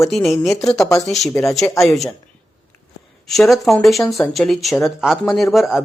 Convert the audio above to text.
वतीने नेत्र तपासणी शिबिराचे आयोजन. शरद फाउंडेशन संचलित शरद आत्मनिर्भर.